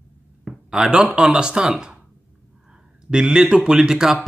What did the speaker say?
I don't understand the little political.